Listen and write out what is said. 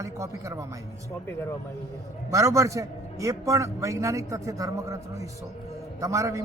Copy કરવામાં આવી છે. કોપી કરવામાં આવી છે. બરોબર છે. એ પણ વૈજ્ઞાનિક તથ્ય ધર્મગ્રંથનો હિસ્સો. તમારા.